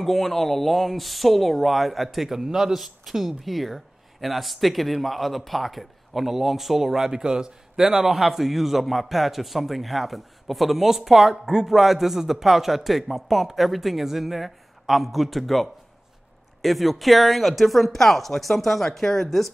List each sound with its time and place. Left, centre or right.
0.0 s a man's voice: centre